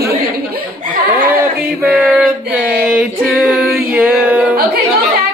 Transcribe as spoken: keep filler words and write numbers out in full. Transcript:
Happy birthday to you. Okay, go back.